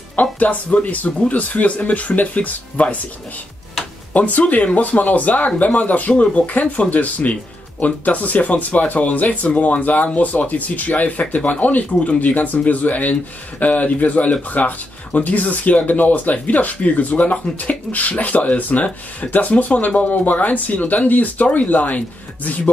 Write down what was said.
Ob das wirklich so gut ist für das Image für Netflix, weiß ich nicht. Und zudem muss man auch sagen, wenn man das Dschungelbuch kennt von Disney, und das ist ja von 2016, wo man sagen muss, auch die CGI-Effekte waren auch nicht gut und die ganzen visuellen, die visuelle Pracht. Und dieses hier genau das gleich widerspiegelt, sogar noch einen Ticken schlechter ist, ne? Das muss man aber mal reinziehen. Und dann die Storyline sich über